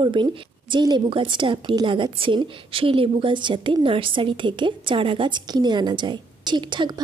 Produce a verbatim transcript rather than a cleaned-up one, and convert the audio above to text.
করবেন যেই লেবু গাছটা আপনি লাগাচ্ছেন সেই লেবু গাছ যাতে নার্সারি থেকে চারা গাছ কিনে আনা যায়। ঠিকঠাক।